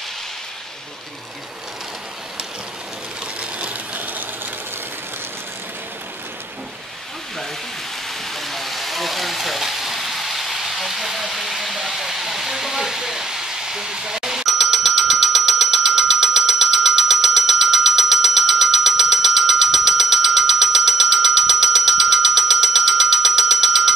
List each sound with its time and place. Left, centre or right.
3.3 s sewing machine: right
8.3 s a sound: centre
14.4 s telephone bell ringing: centre